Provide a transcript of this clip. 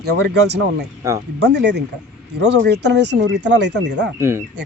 ఎవరికి కావాల్సిన ఉన్నాయి, ఇబ్బంది లేదు. ఇంకా ఈ రోజు ఒక విత్తనం వేస్తే 100 విత్తనాలు అవుతుంది కదా.